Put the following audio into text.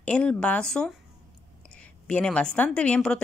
El vaso viene bastante bien protegido.